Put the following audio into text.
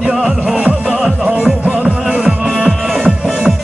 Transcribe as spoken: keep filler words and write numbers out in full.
Yar.